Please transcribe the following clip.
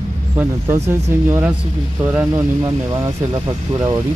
Bueno, entonces, señora suscriptora anónima, me van a hacer la factura ahorita.